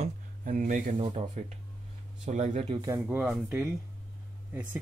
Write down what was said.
And make a note of it. So like that you can go until a